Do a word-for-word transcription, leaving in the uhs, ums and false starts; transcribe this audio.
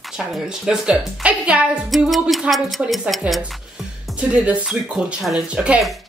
Challenge. Let's go. Okay guys, we will be timing twenty seconds to do the sweet corn challenge. Okay.